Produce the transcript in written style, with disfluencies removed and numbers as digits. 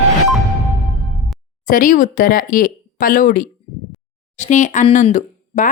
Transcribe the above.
ಸರಿ ಉತ್ತರ ಎ ಫಲೋಡಿ. ಪ್ರಶ್ನೆ 11.